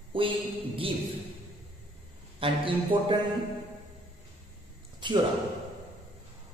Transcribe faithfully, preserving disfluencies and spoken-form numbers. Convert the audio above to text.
We give an important theorem.